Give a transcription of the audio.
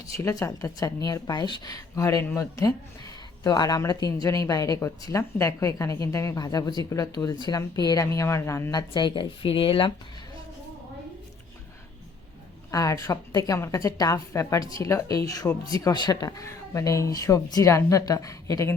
ছিল চালতার চাটনি আর পায়েস ঘরের মধ্যে। তো আর আমরা তিনজনেই বাইরে করছিলাম। দেখো এখানে কিন্তু আমি ভাজাভুজিগুলো তুলছিলাম, ফের আমি আমার রান্নার জায়গায় ফিরে এলাম। আর সব থেকে আমার কাছে টাফ ব্যাপার ছিল এই সবজি কষাটা, মানে এই সবজি রান্নাটা, এটা কিন্তু।